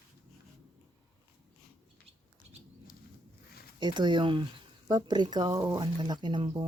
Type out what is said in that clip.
Ito yung paprika, oh, ang lalaki ng bunga.